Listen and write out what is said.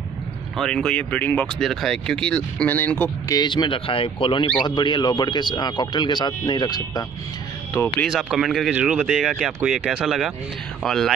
और इनको ये ब्रीडिंग बॉक्स दे रखा है क्योंकि मैंने इनको केज में रखा है। कॉलोनी बहुत बड़ी है, लवबर्ड के कॉकटेल के साथ नहीं रख सकता। तो प्लीज़ आप कमेंट करके ज़रूर बताइएगा कि आपको ये कैसा लगा और लाइक।